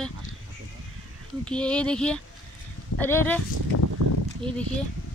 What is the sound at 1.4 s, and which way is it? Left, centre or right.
Speech, centre.